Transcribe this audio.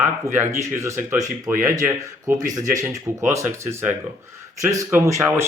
Jak dzisiej, że se ktosi pojedzie, kupi se 10 kukosek czy czego. Wszystko musiało